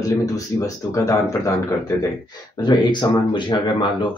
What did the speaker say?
बदले में दूसरी वस्तु का दान प्रदान करते थे। मतलब एक सामान मुझे अगर मान लो।